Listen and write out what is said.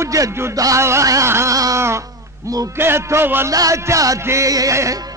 جي جدا آهيان، مون کي ٿو الائي ڇا ٿئي.